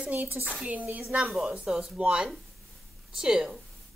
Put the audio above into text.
Need to scream these numbers. Those 1, 2,